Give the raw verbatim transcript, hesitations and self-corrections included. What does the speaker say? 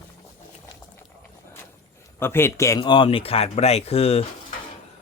ประเภทแกงอ้อมนี่ขาดบ่ได้คือ